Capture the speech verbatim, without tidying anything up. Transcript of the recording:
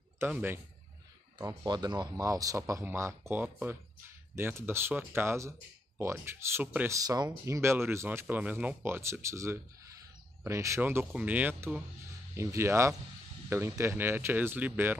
Também. Então, a poda normal, só para arrumar a copa dentro da sua casa, pode. Supressão, em Belo Horizonte, pelo menos, não pode. Você precisa preencher um documento, enviar pela internet, aí eles liberam.